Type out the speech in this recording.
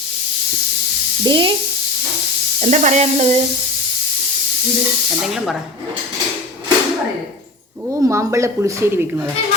D, എന്താ പറയാനുള്ളത്? എന്തെങ്കിലും പറ. ഓ, മാമ്പഴ പുളിശ്ശേരി വെക്കുന്നത്.